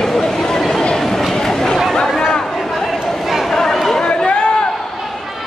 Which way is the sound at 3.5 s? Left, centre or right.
Centre.